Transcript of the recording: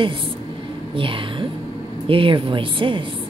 Yeah? You hear voices?